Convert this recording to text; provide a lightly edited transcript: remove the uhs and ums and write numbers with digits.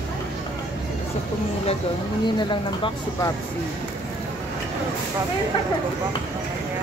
Sa pumila doon, humingi na lang ng box si Babsy. Babsy na box ng kanya.